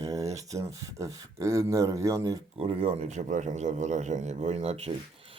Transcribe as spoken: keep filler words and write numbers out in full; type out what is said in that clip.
Jestem wnerwiony, wkurwiony, przepraszam za wyrażenie, bo inaczej.